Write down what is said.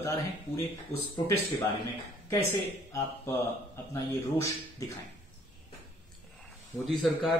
बता रहे हैं पूरे उस प्रोटेस्ट के बारे में, कैसे आप अपना ये रोष दिखाएं? मोदी सरकार।